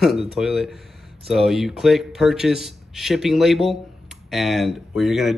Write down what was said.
the toilet. So you click purchase shipping label, and what you're gonna